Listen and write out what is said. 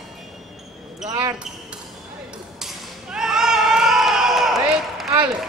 Guard. Red, alle.